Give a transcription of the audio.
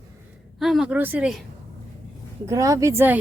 Ah, mag-grocery. Grabe, Zay.